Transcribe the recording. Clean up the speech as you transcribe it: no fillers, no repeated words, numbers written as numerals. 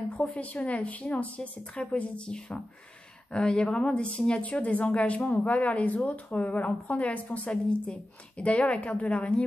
Professionnel, financier, c'est très positif. Il y a vraiment des signatures, des engagements, on va vers les autres, voilà, on prend des responsabilités. Et d'ailleurs, la carte de l'araignée